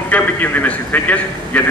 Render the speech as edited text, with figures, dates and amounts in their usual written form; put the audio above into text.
Πιο επικίνδυνες συνθήκες για τη